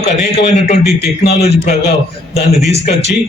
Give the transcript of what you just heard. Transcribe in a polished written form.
అనేకమైనటువంటి టెక్నాలజీ ప్రకారం దాన్ని తీసుకొచ్చి.